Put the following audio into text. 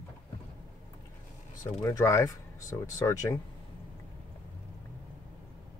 So we're going to drive. So it's searching.